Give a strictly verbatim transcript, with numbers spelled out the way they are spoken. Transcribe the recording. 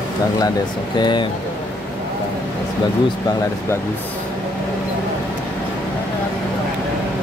Bangladesh, oke. Bangladesh bagus, Bangladesh bagus.